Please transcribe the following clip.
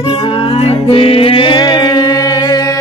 Ay.